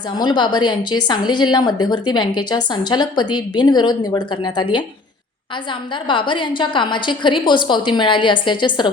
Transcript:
अमोल बाबर यांची सांगली जिल्हा मध्यवर्ती बँकेच्या संचालकपदी बिनविरोध निवड करण्यात आली आहे. आज आमदार बाबर यांच्या कामाची खरी पोचपावती मिळाली असल्याचे सर्व.